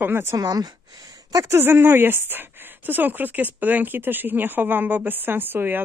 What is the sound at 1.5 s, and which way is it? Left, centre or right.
Speech, right.